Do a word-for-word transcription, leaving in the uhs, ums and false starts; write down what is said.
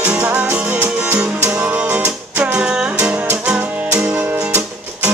My feet on the ground.